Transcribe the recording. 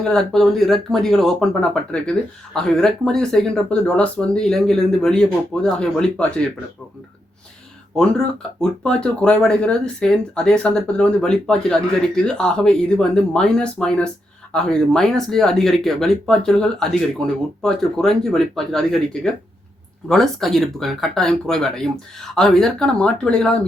தற்போது வந்து இறக்குமதிகள் ஓப்பன் பண்ணப்பட்டிருக்குது. ஆகவே இறக்குமதி செய்கின்ற போது டொலர்ஸ் வந்து இலங்கையிலிருந்து வெளியே போகும்போது ஆகிய வெளிப்பாய்ச்சல் ஏற்பட போகின்றது. ஒன்று உட்பாய்ச்சல் குறைவடைகிறது, சேர்ந்து அதே சந்தர்ப்பத்தில் வந்து வெளிப்பாய்ச்சல் அதிகரிக்குது. ஆகவே இது வந்து மைனஸ் மைனஸ், ஆகவே இது மைனஸ்லேயே அதிகரிக்க வெளிப்பாய்ச்சல்கள் அதிகரிக்கும், உட்பாய்ச்சல் குறைஞ்சு வெளிப்பாய்ச்சல் அதிகரிக்க டொலர்ஸ் கையிருப்புகள் கட்டாயம் குறைவடையும். ஆகவே இதற்கான மாற்று வழிகளாக.